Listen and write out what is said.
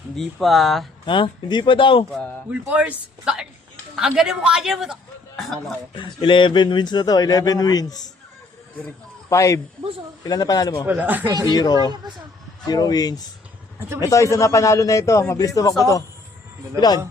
Hindi pa. Ha? Hindi pa daw. Pa. Full force! Ang galing mo kaya mo. 11 wins na to. 11 wins. 5. Ilan na panalo mo? Wala. 0. 0 wins. Ito, isa na panalo na ito. Mabilis tumakbo to. Ilan?